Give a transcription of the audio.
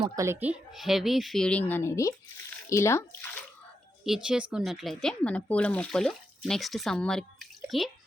మొక్కలకి heavy feeding అనేది ఇలా ఇచ్చేసుకున్నట్లయితే మన పూల మొక్కలు నెక్స్ట్ సమ్మర్కి.